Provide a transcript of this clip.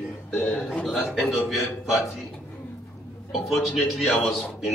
Last end of year party. Unfortunately, I was in